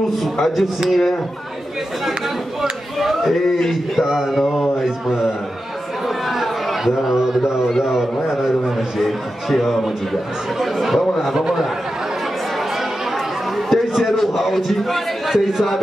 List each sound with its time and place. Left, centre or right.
0.1 s a man's voice: centre
3.0 s a sound: centre
4.0 s a man's voice: centre
4.8 s a man's voice: centre
6.0 s chatter: centre
7.7 s a man's voice: centre
8.9 s a man's voice: centre
11.3 s a man's voice: centre
13.6 s a sound: centre